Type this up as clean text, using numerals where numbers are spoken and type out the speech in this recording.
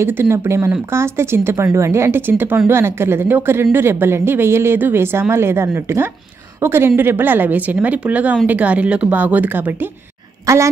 వేగుతున్నప్పుడే మనం కాస్త చింతపండు అండి, అంటే చింతపండు అనక్కర్లేదండి, ఒక 2 రెబ్బలండి, వేయలేదు వేసామా లేదా అన్నట్టుగా ఒక 2 రెబ్బలు అలా వేసేయండి. మరి పుల్లగా ఉండే గారెల్లోకి బాగోదు కాబట్టి అలా.